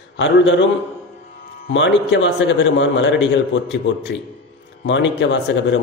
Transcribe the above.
அருள் தரும் மாணிக்க வாசக பெருமான் மலரடிகள் போற்றி போற்றி. மாணிக்க வாசக பெருமான்.